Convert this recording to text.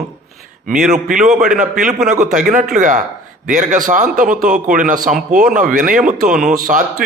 మీరు పిలువబడిన పిలుపునకు తగినట్లుగా దీర్ఘశాంతముతో కూడిన సంపూర్ణ వినయముతోనూ.